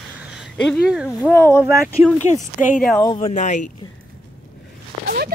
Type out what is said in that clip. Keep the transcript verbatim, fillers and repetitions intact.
If you, bro, a raccoon can stay there overnight. I like.